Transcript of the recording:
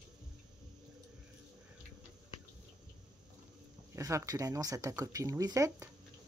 Il va falloir que tu l'annonces à ta copine Louisette.